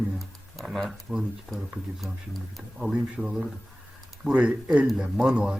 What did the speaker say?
Ya. Hemen. 12 tarafı gireceğim şimdi bir de. Alayım şuraları da. Burayı elle manuel.